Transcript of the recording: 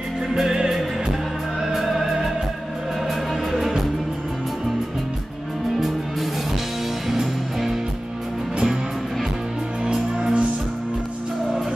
Can make it happen.